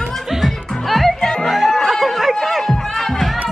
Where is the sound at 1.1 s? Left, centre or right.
Centre.